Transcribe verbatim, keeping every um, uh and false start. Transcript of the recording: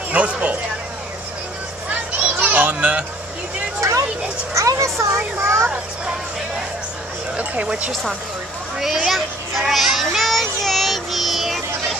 North Pole. On the... I have a song, Mom. Okay, what's your song? Rudolph the red-nosed reindeer.